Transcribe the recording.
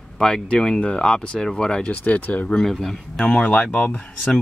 by doing the opposite of what I just did to remove them. No more light bulb symbol.